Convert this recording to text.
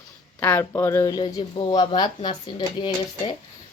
তারপরে হইলো যে বৌয়া ভাত নাসরিনটা দিয়ে গেছে।